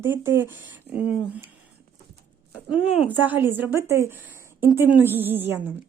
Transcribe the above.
Ну, взагалі зробити інтимну гігієну.